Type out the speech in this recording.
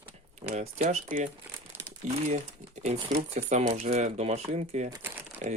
Стяжки і інструкція саме вже до машинки.